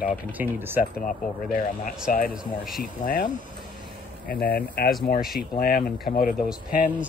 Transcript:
I'll continue to set them up over there on that side as more sheep lamb. And then as more sheep lamb and come out of those pens,